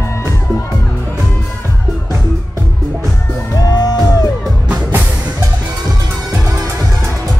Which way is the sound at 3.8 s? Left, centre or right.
Left.